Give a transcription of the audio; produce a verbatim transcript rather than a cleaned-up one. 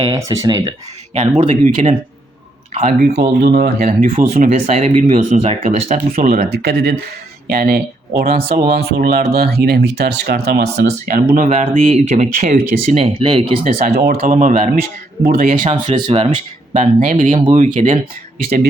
E seçeneğidir. Yani buradaki ülkenin hangi ülke olduğunu, yani nüfusunu vesaire bilmiyorsunuz arkadaşlar. Bu sorulara dikkat edin. Yani oransal olan sorularda yine miktar çıkartamazsınız. Yani bunu verdiği ülke K ülkesi ne, L ülkesi ne, sadece ortalama vermiş. Burada yaşam süresi vermiş. Ben ne bileyim bu ülkede işte bir